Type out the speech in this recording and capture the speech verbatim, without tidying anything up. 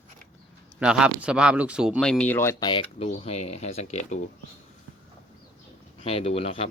นะครับ สภาพลูกสูบไม่มีรอยแตกดูให้ให้สังเกตดู ให้ดูนะครับ